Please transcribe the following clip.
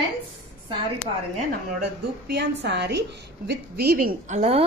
Friends, sorry பாருங்க, நம்மளோட துப்பியான் sorry with weaving.